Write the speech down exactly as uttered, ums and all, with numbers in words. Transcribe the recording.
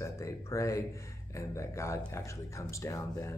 That they pray and that God actually comes down then.